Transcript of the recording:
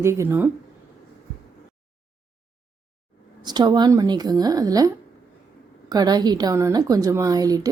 Stove on பண்ணிக்கோங்க. அதில் கடாய் heat ஆகணுன்னா கொஞ்சமாக ஆயிலிட்டு.